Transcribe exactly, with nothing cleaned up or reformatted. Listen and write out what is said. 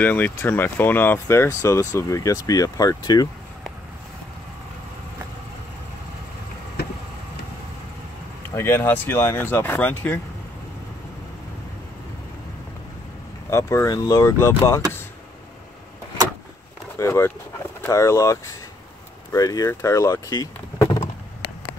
Accidentally turned my phone off there, so this will, I guess, be a part two. Again, Husky liners up front here. Upper and lower glove box. We have our tire locks right here, tire lock key.